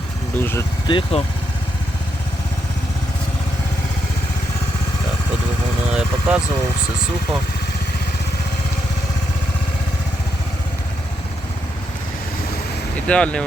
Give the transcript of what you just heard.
Дуже тихо. Так, по двигуну я показував, все сухо. Ідеальний.